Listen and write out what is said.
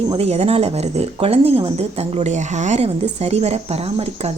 எதனால் வருது? குழந்தைங்க வந்து தங்களுடைய ஹேரை வந்து சரிவர பராமரிக்காத.